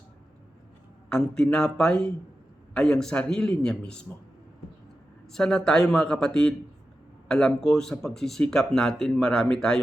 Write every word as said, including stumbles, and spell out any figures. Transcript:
Ang tinapay ay ang sarili niya mismo. Sana tayo, mga kapatid, alam ko sa pagsisikap natin marami tayo.